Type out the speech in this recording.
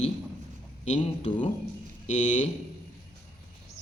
Into A.